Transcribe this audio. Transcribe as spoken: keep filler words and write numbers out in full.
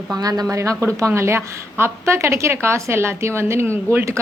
கொடுப்பாங்க, அந்த மாதிரிலாம் கொடுப்பாங்க இல்லையா? அப்போ கிடைக்கிற காசு எல்லாத்தையும் வந்து நீங்கள் கோல்டு.